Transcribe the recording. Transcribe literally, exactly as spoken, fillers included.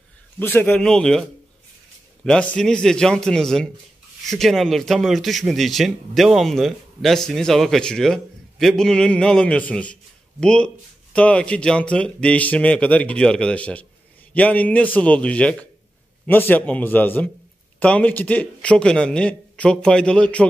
Bu sefer ne oluyor? Lastiğinizle jantınızın şu kenarları tam örtüşmediği için devamlı lastiğiniz hava kaçırıyor ve bunun önünü alamıyorsunuz. Bu ta ki jantı değiştirmeye kadar gidiyor arkadaşlar. Yani nasıl olacak? Nasıl yapmamız lazım? Tamir kiti çok önemli, çok faydalı, çok